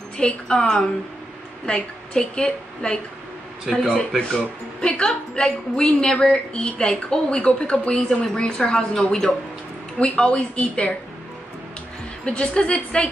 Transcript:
Take, like, take it, like, take out, pick up. Pick up, like, we never eat, like, oh, we go pick up wings and we bring it to our house. No, we don't. We always eat there. But just because it's like